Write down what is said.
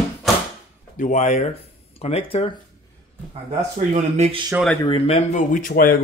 the wire connector. And that's where you want to make sure that you remember which wire